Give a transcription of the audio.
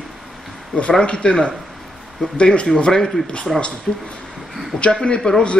В рамките на дейности във времето и пространството, очакваният период за